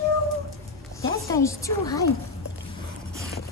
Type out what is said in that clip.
That guy is too high.